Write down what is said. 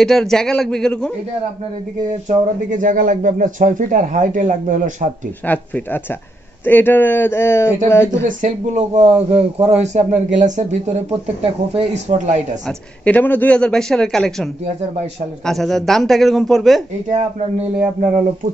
এটার জায়গা লাগবে কিরকম? এটার আপনার এদিকে চওড়ার দিকে জায়গা লাগবে আপনার 6 ফিট, আর হাইটে লাগবে হলো 7 ফিট। 7 ফিট। আচ্ছা, তো এটার ভিতরে সেলফ গুলো করা হয়েছে আপনার গ্লাসের ভিতরে, প্রত্যেকটা খোপে স্পট লাইট আছে। আচ্ছা, এটা মানে 2022 সালের কালেকশন। 2022 সালের। আচ্ছা, দামটা কিরকম পড়বে? এটা আপনার নিলে আপনার হলো